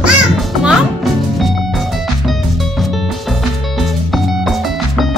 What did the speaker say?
Mom?